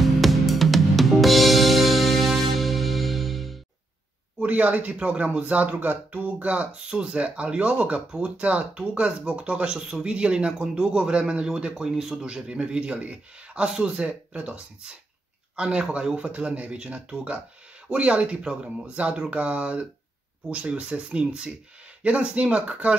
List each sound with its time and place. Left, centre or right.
0.0 s music: centre
4.4 s speech: right